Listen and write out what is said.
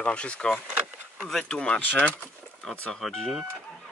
Wam wszystko wytłumaczę, o co chodzi.